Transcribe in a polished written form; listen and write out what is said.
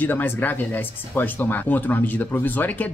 Mais grave, aliás, que se pode tomar contra uma medida provisória, que é